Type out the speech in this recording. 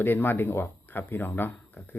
เด่นมาดึงออกครับพี่น้องเนาะก็คือ